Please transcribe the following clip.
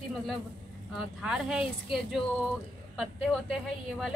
मतलब धार है, इसके जो पत्ते होते हैं ये वाले।